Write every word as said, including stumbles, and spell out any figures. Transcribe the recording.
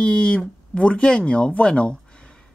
Burgueño. Bueno.